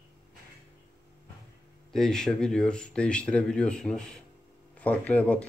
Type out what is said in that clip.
Değişebiliyor, değiştirebiliyorsunuz. Farklı ebatlar.